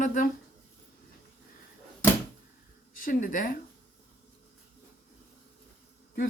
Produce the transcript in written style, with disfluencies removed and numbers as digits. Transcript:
Şimdi de gül.